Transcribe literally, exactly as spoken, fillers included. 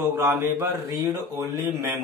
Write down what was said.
Programmable read only memory.